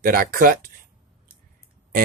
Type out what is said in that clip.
that I cut.